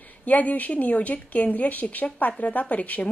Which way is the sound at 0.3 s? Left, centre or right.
Left.